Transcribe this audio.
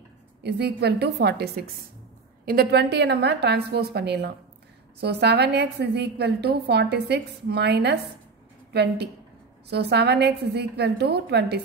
Is equal to 46. இந்த 20யை நம்ம transpose பண்ணிடலாம். So 7x is equal to 46 minus 20. So 7x is equal to 26.